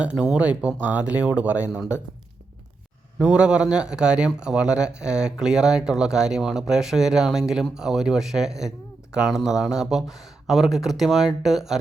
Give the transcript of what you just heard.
നൂറ ഇപ്പം ആദിലയോട് പറയുന്നുണ്ട്. നൂറ പറഞ്ഞ കാര്യം വളരെ ക്ലിയറായിട്ടുള്ള കാര്യമാണ്. പ്രേക്ഷകരാണെങ്കിലും ഒരുപക്ഷെ കാണുന്നതാണ്. അപ്പം അവർക്ക് കൃത്യമായിട്ട്.